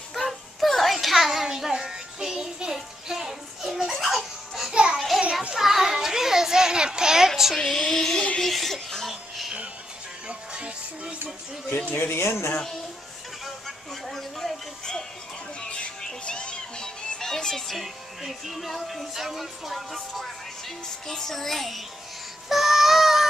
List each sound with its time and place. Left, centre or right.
0.1 s a sound: centre
3.9 s music: centre
4.9 s a sound: centre
5.5 s child singing: centre
7.5 s a sound: centre
8.4 s music: centre
10.2 s music: right
11.9 s speech: left
14.0 s music: centre
16.3 s music: left
17.7 s speech: centre
21.1 s speech: centre
22.5 s a sound: centre